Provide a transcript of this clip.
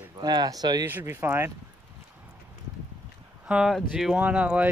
Yeah, so you should be fine. Do you wanna,